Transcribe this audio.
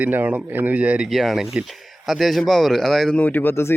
ആവണം എന്ന് വിചാരിക്കുകയാണെങ്കിൽ അത്യാവശ്യം പവർ, അതായത് 110.